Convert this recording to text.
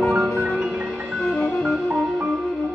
(no speech)